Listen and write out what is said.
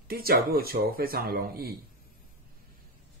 低角度的球非常容易。